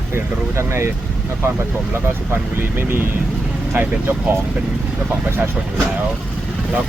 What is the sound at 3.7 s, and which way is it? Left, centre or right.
Speech, right.